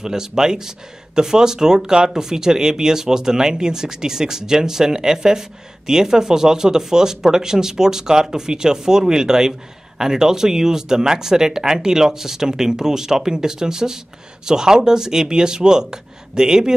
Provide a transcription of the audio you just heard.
Well as bikes. The first road car to feature ABS was the 1966 Jensen FF. The FF was also the first production sports car to feature four-wheel drive, and it also used the Maxaret anti-lock system to improve stopping distances. So how does ABS work? The ABS